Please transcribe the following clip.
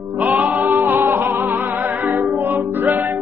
I won't change.